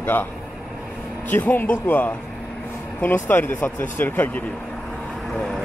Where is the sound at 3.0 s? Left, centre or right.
Left.